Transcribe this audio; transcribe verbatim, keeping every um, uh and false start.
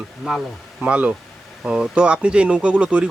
মালো। মালো। ও, তো আপনি যে এই নৌকাগুলো তৈরি।